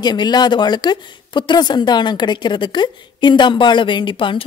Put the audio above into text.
இல்லாதவாளுக்கு புத்திர சந்தானம் கிடைக்கிறதுக்கு இந்த அம்பாளை வேண்டிப்பான்னு.